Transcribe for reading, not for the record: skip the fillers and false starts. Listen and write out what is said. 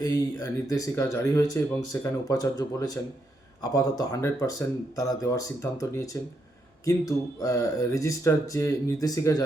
এই নির্দেশিকা জারি হয়েছে এবং সেখানে উপাচার্য বলেছেন আপাতত 100% তারা দেওয়ার সিদ্ধান্ত নিয়েছেন। কিন্তু রেজিস্ট্রার যে নির্দেশিকা।